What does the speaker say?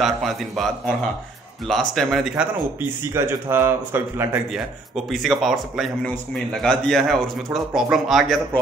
4-5 दिन बाद। और हाँ, लास्ट टाइम मैंने दिखाया था ना वो पीसी का जो था उसका भी फिलहाल ढक दिया है। वो पीसी का पावर सप्लाई हमने उसको में लगा दिया है और उसमें थोड़ा सा प्रॉब्लम आ गया था।